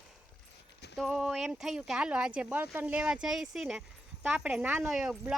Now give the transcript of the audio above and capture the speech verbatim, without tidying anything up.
તો એમ થયું કે હાલો આજે બળતણ લેવા જઈએ છીએ ને, તો આપણે નાનો એવો બ્લોગ.